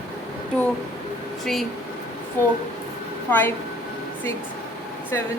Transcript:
2, 3, 4, 5, 6, 7.